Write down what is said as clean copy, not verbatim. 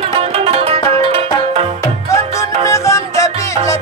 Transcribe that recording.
کندون می غم ده بیله.